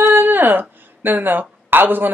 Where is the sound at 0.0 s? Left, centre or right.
Right.